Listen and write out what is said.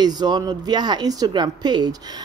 Ezeonu via her Instagram page.